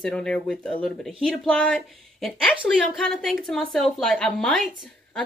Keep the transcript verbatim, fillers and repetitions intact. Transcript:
Sit on there with a little bit of heat applied. And actually, I'm kind of thinking to myself, like, I might, I